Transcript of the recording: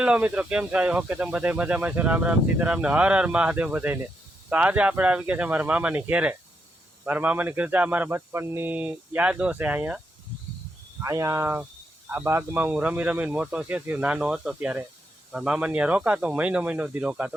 Hello મિત્રો, કેમ છો? I hope કે તમે બધા મજામાં છો. રામ રામ, સીતારામ ને હર હર મહાદેવ બધાને. તો આજે આપણે આવી ગયા છે મારા મામાની ઘેરે. મારા મામાની ઘરે મારા બચપણની યાદો છે. અહીંયા આ બાગમાં હું રમી રમીને મોટો છે થયો. નાનો હતો ત્યારે મારા મામાની ત્યાં રોકાતો, મહિનો મહિનો દી રોકાતો.